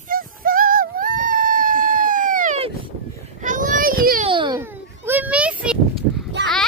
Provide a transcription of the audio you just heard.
You so much. How are you? We miss you.